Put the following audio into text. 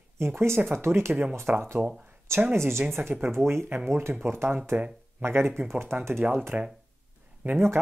In quei sei fattori che vi ho mostrato, c'è un'esigenza che per voi è molto importante, magari più importante di altre? Nel mio caso